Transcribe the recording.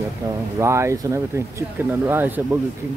Got rice and everything, chicken and rice at Burger King.